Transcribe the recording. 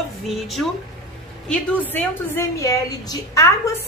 Vídeo e 200 ml de água.